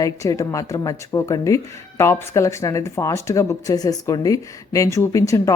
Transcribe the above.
Like చేయటం మాత్రం మర్చిపోకండి. టాప్స్ కలెక్షన్ అనేది ఫాస్ట్గా బుక్ చేసేసుకోండి. నేను చూపించిన.